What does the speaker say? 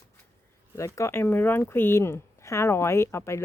แล้วก็ Emerald Queen 500เอาไป